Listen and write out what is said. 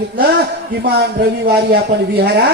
सांगितलं, किमान रविवारी आपण विहारात.